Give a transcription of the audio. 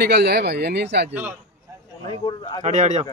निकल जाए भाई, ये नहीं साथ जाइए। हट जाओ, हट जाओ।